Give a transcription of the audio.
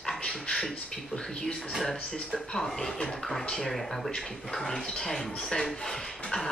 Actually treats people who use the services, but partly in the criteria by which people can be detained. So.